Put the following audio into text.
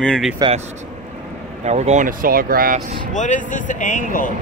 Community Fest. Now we're going to Sawgrass. What is this angle?